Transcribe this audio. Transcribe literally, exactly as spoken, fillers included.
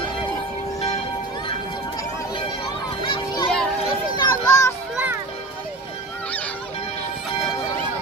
Yeah, this is our last lap.